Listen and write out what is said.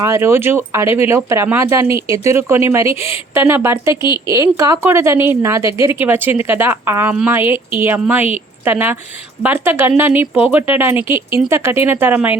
ఆ రోజు అడవిలో ప్రమాదాన్ని ఎదుర్కొని మరి తన భర్తకి ఏం కాకూడదని నా దగ్గరికి వచ్చింది కదా, ఆ అమ్మాయే ఈ అమ్మాయి. తన భర్త గండాన్ని పోగొట్టడానికి ఇంత కఠినతరమైన.